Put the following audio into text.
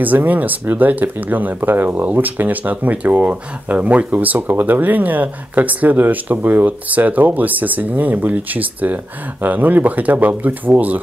При замене соблюдайте определенные правила. Лучше, конечно, отмыть его мойкой высокого давления как следует, чтобы вот вся эта область, все соединения были чистые. Ну, либо хотя бы обдуть воздух.